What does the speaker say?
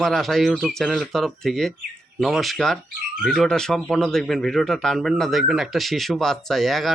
আমার আশা ইউটিউব চ্যানেলের তরফ থেকে নমস্কার। ভিডিওটা সম্পূর্ণ দেখবেন, ভিডিওটা টানবেন না, দেখবেন একটা শিশু বাচ্চা 11।